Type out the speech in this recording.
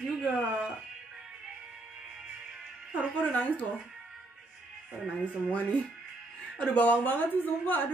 Juga. Haruka udah nangis loh. Udah nangis semua nih. Aduh, bawang banget sih sumpah. Aduh.